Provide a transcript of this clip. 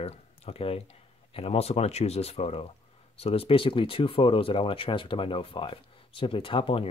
Okay, and I'm also going to choose this photo. So there's basically two photos that I want to transfer to my Note 5. Simply tap on your